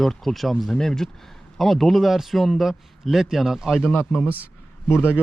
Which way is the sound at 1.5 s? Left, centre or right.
Centre.